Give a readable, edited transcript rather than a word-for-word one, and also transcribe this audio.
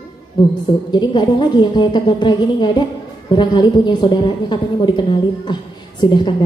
Bungsu. Jadi nggak ada lagi yang kayak Kak Gandra gini, nggak ada. Barangkali punya saudaranya katanya mau dikenalin. Ah, sudah Kang.